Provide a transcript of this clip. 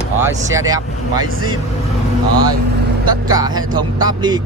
Đấy, xe đẹp, máy zin. Đấy, tất cả hệ thống táp ly.